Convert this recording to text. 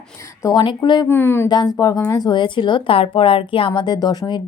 তো অনেকগুলোই dance performance হয়েছিল। তারপর আর কি আমাদের দশমীর।